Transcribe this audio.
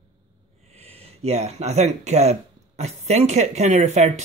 Yeah, I think it kind of referred